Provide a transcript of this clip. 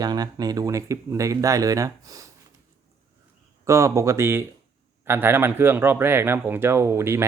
ยังนะในดูในคลิปได้เลยนะ ก็ปกติ การถ่ายน้ำมันเครื่องรอบแรกนะของเจ้า D-Max